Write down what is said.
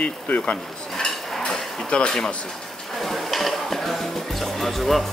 という感じですね。いただきます。じゃあまずは。